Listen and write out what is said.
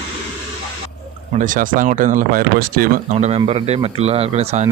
നമ്മുടെ ശാസ്താംകോട്ടയിൽ നിന്നുള്ള fire force team നമ്മുടെ മെമ്പറിന്റെയും മറ്റുള്ള ആളുകളുടെയും.